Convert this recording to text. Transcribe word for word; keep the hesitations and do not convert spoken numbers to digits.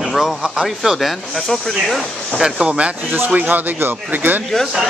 In a row. How, how do you feel, Dan? I feel pretty good. You had a couple matches this week. How'd they go? Pretty good? Good.